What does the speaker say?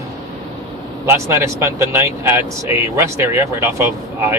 Last night I spent the night at a rest area right off of